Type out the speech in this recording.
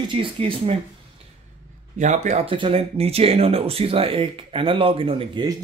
चीज़ की इसमें यहाँ पे आते चलें, नीचे इन्होंने उसी तरह एक एनालॉग इन्होंने गेज।